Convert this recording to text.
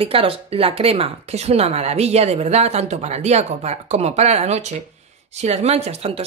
Aplicaros la crema, que es una maravilla, de verdad, tanto para el día como para la noche. Si las manchas tanto